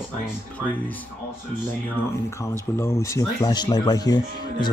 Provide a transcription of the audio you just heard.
Please let me know in the comments below. You see a flashlight right here. There's a